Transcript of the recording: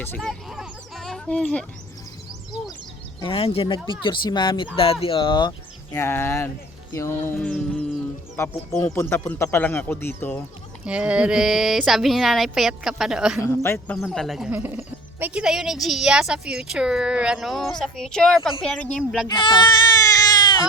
Sige. Ayan, dyan nagpicture si Mami at Daddy, oh. Yan. Yung pumupunta-punta pa lang ako dito. Ere, sabi ni nanay, payat ka pa noon. Ah, payat pa man talaga. May kita yun ni Gia sa future, ano, sa future, pag pinanood niya yung vlog na to.